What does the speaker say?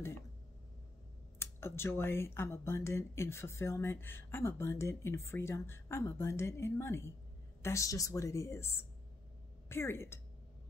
Of joy. I'm abundant in fulfillment. I'm abundant in freedom. I'm abundant in money. That's just what it is. Period.